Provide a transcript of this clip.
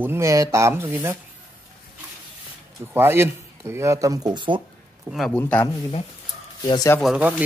48 cm. Từ khóa yên tới tâm cổ phốt cũng là 48 cm. Thì xe vừa các bác đi.